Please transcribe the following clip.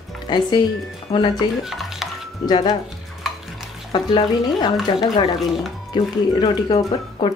ऐसे ही होना चाहिए, ज़्यादा पतला भी नहीं और ज़्यादा गाढ़ा भी नहीं, क्योंकि रोटी के ऊपर कोट।